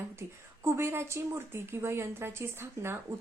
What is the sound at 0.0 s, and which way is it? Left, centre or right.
A woman's voice, right.